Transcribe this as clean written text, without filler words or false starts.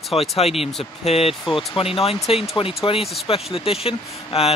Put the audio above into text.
Titanium's appeared for 2019, 2020 as a special edition, and